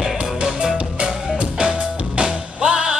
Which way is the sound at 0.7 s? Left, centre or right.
Right.